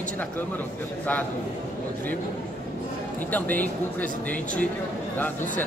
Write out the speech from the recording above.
Da Câmara, o deputado Rodrigo, e também com o presidente do Senado.